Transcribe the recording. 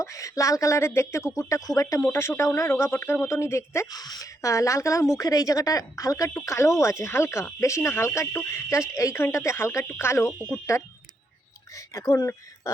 লাল কালারের দেখতে কুকুরটা, খুব একটা মোটা সোটাও না, রোগা পটকার মতনই দেখতে। লাল কালার, মুখের এই জায়গাটা হালকা একটু কালোও আছে, হালকা, বেশি না, হালকা একটু, জাস্ট এইখানটাতে হালকা একটু কালো কুকুরটার। এখন।